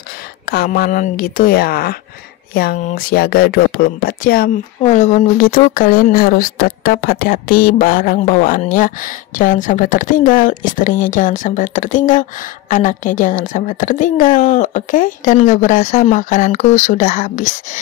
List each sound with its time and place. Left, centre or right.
0.5 s speech: left